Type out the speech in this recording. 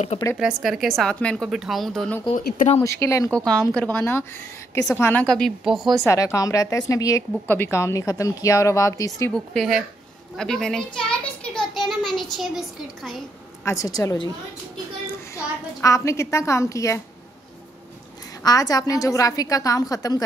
और कपड़े प्रेस करके साथ में इनको बिठाऊं दोनों को, इतना मुश्किल है इनको काम करवाना कि सफाना का भी बहुत सारा काम रहता है। इसने भी एक बुक का भी काम नहीं ख़त्म किया और अब आप तीसरी बुक पे है। अभी मैंने 4 बिस्किट होते हैं ना, मैंने 6 बिस्किट खाए। अच्छा चलो जी, आपने कितना काम किया है आज? आपने ज्योग्राफी का काम ख़त्म।